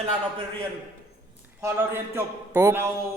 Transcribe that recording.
ลาเราไปเรียน พอเราเรียนจบ ปุ๊บ เรา